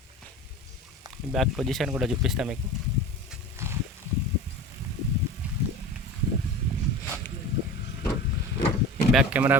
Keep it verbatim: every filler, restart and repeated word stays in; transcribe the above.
Back position కూడా చూపిస్తాను మీకు. Back camera.